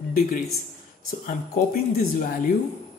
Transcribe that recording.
degrees. So I'm copying this value.